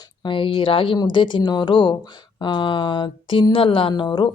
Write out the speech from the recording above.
ಈ ರಾಗಿ ಮುದ್ದೆ ತಿನ್ನೋರು, ತಿನ್ನಲ್ಲ ಅನ್ನೋರು.